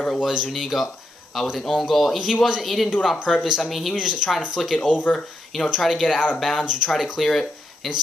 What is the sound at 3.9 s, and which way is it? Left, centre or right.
Speech, centre.